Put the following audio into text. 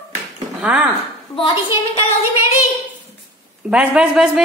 हाँ। Body shaming करोगी मेरी? बस बस बस।